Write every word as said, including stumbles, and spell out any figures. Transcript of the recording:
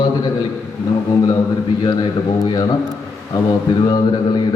തിരുവാതിരകളി നമുക്ക് മുമ്പിൽ അവതരിപ്പിക്കാനായിട്ട് പോവുകയാണ്. അപ്പോൾ തിരുവാതിരകളിയുടെ.